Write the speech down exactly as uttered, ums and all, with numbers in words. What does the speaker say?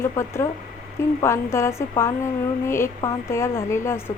बेलपत्र तीन पान दलाचे पान मिळून हे एक पान तयार झालेलं असतं.